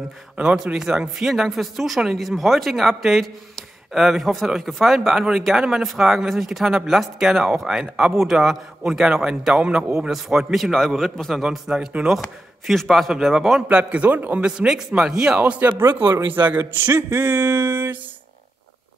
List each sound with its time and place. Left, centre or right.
0.4 s a man's voice: right
0.7 s a man's voice: centre
11.4 s a man's voice: centre
12.2 s a man's voice: centre
13.6 s a man's voice: right
15.0 s a man's voice: centre
15.6 s a man's voice: right